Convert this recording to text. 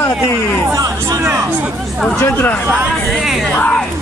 Concentrati!